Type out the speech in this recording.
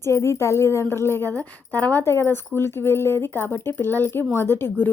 తల్లిదండ్రులే కదా, తర్వాతే కదా స్కూల్కి వెళ్ళేది. కాబట్టి పిల్లలకి మొదటి గురువు.